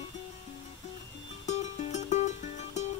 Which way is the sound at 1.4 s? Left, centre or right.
Left.